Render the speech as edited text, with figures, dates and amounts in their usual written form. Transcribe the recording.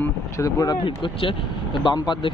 ছেলেপুলেরা ভিড় করছে। বাম্পার দেখে।